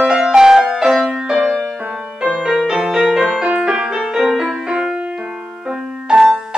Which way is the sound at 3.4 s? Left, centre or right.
Centre.